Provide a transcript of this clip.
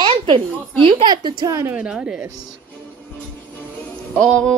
Anthony, you got the Turner and artist. Oh.